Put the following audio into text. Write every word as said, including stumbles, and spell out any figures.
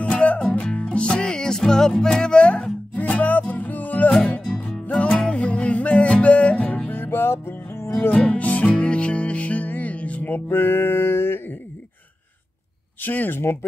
She's my baby, Be-bop-a-lula. No, maybe, Be-bop-a-lula. She, she's my baby. She's my baby.